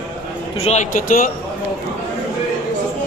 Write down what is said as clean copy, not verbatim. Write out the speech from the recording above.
Toujours avec Toto.